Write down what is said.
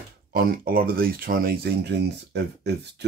on a lot of these Chinese engines have